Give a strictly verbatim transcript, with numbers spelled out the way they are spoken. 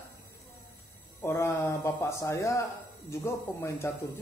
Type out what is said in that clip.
Orang bapak saya juga pemain catur.